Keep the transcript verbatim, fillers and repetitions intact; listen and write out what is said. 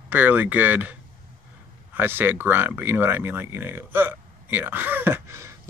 Fairly good, I say a grunt, but you know what I mean, like, you know, uh, you know.